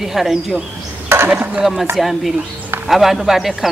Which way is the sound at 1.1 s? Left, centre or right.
Right.